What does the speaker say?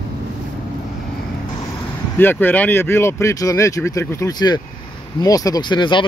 Iako je ranije bilo priča da neće biti rekonstrukcije mosta dok se ne završi.